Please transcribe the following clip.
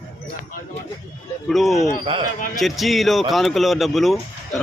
ఇప్పుడు చర్చిలో కానుకల డబ్బులు.